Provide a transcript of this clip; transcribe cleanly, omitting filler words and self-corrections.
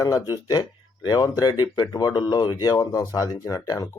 చూస్తే రేవంత్ రెడ్డి పెట్టుబడుల్లో విజయవంతం సాధించినట్టే అనుకో.